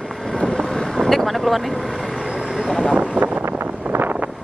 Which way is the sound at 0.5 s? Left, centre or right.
Centre.